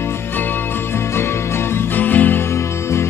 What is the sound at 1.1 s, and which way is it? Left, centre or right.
Music, left.